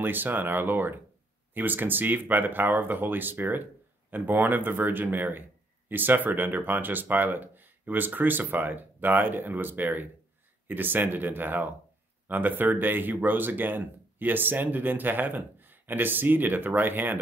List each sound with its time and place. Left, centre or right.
0.0 s speech: right